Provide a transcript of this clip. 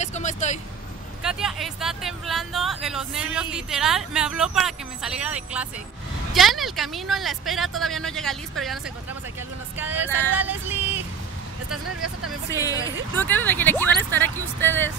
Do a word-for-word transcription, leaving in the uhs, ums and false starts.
¿Cómo estoy? Katia está temblando de los nervios, sí. Literal, me habló para que me saliera de clase. Ya en el camino, en la espera, todavía no llega Liz, pero ya nos encontramos aquí algunos caders. ¡Saluda, Leslie! ¿Estás nerviosa también? Porque sí. Nunca me imaginé que iban a estar aquí ustedes.